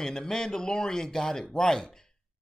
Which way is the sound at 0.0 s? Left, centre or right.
Centre.